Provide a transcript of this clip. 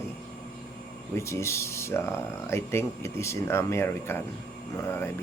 Which is, I think it is in American, mga kaibigan.